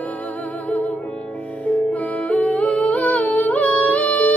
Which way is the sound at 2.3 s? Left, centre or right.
Left.